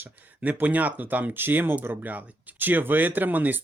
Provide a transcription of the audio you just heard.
Непонятно там чим обробляли, чи витриманий.